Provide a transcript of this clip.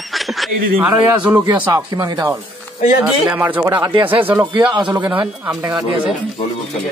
আৰু এয়া জলকীয়া চাওক কিমানকেইটা হ'ল। আমাৰ জগদা কাটি আছে জলকীয়া, জলকীয়া নহয়, আম টেঙা কাটি আছে।